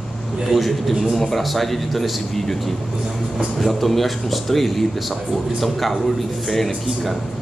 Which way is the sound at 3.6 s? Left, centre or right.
Centre.